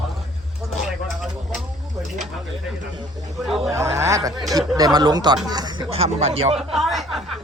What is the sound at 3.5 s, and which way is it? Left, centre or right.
Speech, centre.